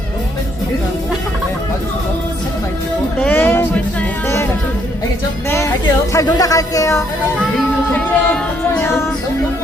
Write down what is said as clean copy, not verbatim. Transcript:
너무 빼주셔서 감사하고, 네, 와주셔서 사진 많이 찍고. 네. 네. 알겠죠? 네. 갈게요. 잘 놀다 갈게요. 갈게요. 안녕.